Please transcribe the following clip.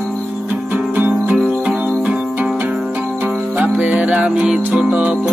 বাপের আমি ছোট।